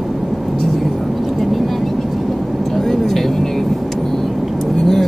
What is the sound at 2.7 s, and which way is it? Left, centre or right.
Vehicle, centre.